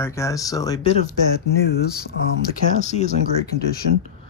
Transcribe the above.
Alright guys, so a bit of bad news. The chassis is in great condition.